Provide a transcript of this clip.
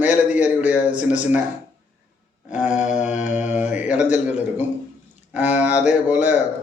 மேலதிகாரியுடைய சின்ன சின்ன இடைஞ்சல்கள் இருக்கும். அதே போல்.